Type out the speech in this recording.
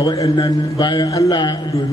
Waɗannan bayan Allah domin.